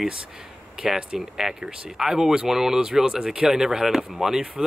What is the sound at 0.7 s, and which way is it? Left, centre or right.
Speech, centre.